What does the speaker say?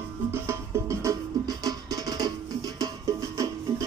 (no speech)